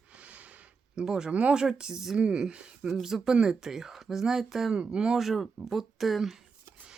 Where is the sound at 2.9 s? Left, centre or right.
Centre.